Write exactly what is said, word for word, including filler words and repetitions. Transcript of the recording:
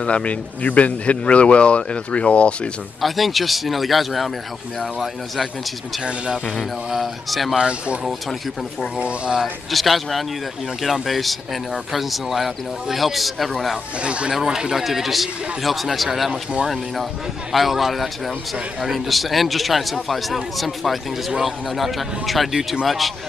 I mean, you've been hitting really well in a three-hole all season. I think just, you know, the guys around me are helping me out a lot. You know, Zach Vincey's been tearing it up. Mm-hmm. You know, uh, Sam Meyer in the four-hole, Tony Cooper in the four-hole. Uh, just guys around you that, you know, get on base and our presence in the lineup, you know, it helps everyone out. I think when everyone's productive, it just it helps the next guy that much more. And, you know, I owe a lot of that to them. So, I mean, just and just trying to simplify things, simplify things as well. You know, not try, try to do too much.